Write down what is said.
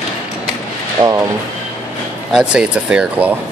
I'd say it's a fair claw.